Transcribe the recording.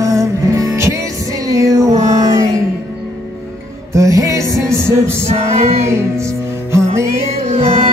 I'm kissing you wide. The hissing subsides. I'm in love.